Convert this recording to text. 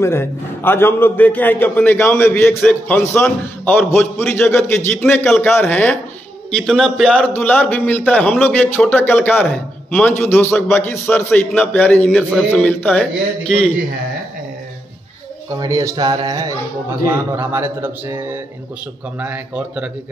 में रहे। आज हम लोग देखे हैं कि अपने गांव में भी एक से एक फंक्शन और भोजपुरी जगत के जितने कलाकार हैं, इतना प्यार दुलार भी मिलता है। हम लोग भी एक छोटा कलाकार हैं, मंच उद्घोषक, बाकी सर से इतना प्यार इंजीनियर सर से मिलता है कि ये जी हैं, कॉमेडी स्टार हैं, इनको भगवान और हमारे तरफ से इनको शुभकामनाएं हैं और तरक्की।